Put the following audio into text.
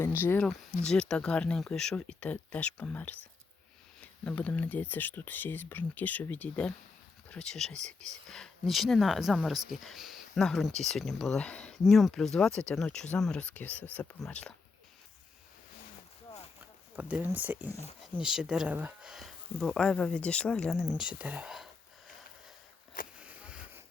Інжиру. Інжир так гарненько йшов і теж померз. Не будемо надіятися, що тут ще є бруньки, що відійде. Коротше, жесть якісь. Нічні заморозки на ґрунті сьогодні були. Днем плюс 20, а ночі заморозки, все, все померзло. Подивимося і інші дерева. Бо айва відійшла, глянемо інші дерева.